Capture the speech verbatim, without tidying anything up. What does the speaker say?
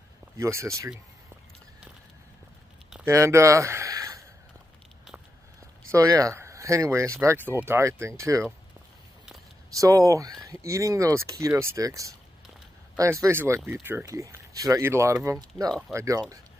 U S history. And, uh, so yeah, anyways, back to the whole diet thing too. So eating those keto sticks, I mean, it's basically like beef jerky. Should I eat a lot of them? No, I don't.